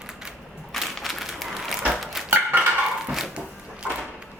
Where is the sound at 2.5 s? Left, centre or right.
Right.